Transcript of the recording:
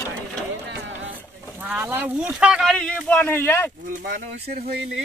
শালা উঠা গাড়ি ये बन है ये। ভুল মানুষের হইলে।